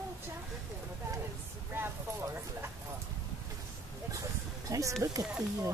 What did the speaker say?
Nice look at the